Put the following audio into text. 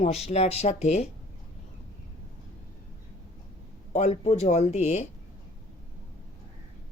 মশলার সাথে অল্প জল দিয়ে।